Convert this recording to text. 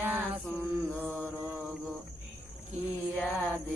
ସୁନ୍ଦର ଗୋ କିଆ।